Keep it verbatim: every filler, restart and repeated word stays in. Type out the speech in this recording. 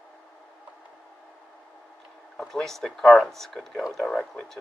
At least the currents could go directly to